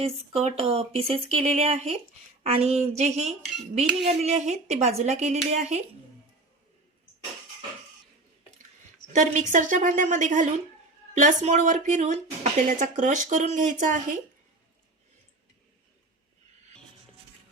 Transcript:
Cut pieces केलेले आहेत आणि जे हे बी निघालेले आहेत ते बाजूला केलेले आहे. तर मिक्सरच्या भांड्यामध्ये घालून प्लस मोडवर फिरून आपल्याला याचा क्रश करून घ्यायचा आहे.